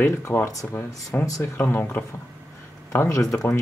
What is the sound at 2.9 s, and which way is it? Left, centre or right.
Speech, left.